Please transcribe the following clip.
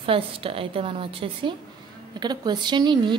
First అయితే మనం వచ్చేసి ఇక్కడ క్వశ్చన్ని.